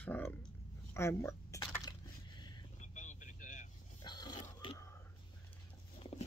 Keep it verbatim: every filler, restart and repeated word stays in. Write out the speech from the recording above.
From iMart.